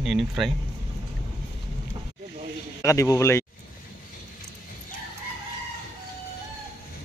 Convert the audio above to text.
Niniphrai. Dibo bolai.